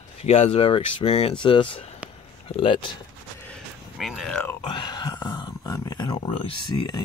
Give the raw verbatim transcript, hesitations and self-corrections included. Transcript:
If you guys have ever experienced this, let me know. Um, I mean, I don't really see any.